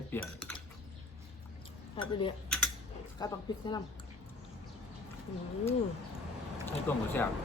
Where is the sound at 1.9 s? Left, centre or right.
Centre.